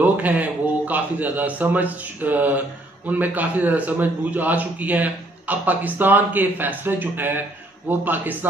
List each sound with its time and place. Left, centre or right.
0.0 s a man's voice: right